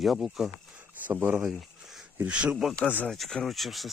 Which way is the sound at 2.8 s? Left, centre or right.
Left.